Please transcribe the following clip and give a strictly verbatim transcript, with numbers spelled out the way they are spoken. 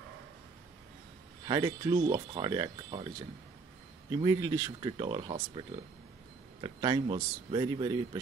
Had a clue of cardiac origin. Immediately shifted to our hospital. The time was very, very precious.